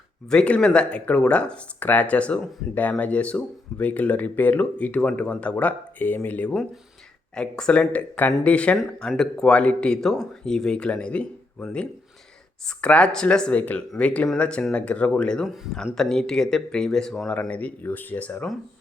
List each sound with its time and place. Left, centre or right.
0.3 s speech: centre
7.3 s speech: centre
9.0 s speech: centre
15.4 s speech: centre
16.0 s speech: centre
17.5 s speech: left